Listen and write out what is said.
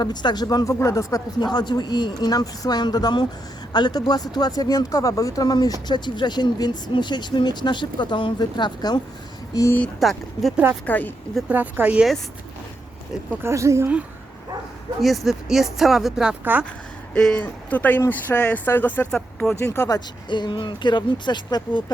Zrobić tak, żeby on w ogóle do sklepów nie chodził i nam przysyłają do domu, ale to była sytuacja wyjątkowa, bo jutro mamy już 3 wrzesień, więc musieliśmy mieć na szybko tą wyprawkę. I tak, wyprawka jest. Pokażę ją. Jest cała wyprawka. Tutaj muszę z całego serca podziękować kierowniczce sklepu.